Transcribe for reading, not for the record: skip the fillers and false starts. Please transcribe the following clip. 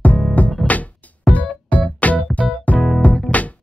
(no speech)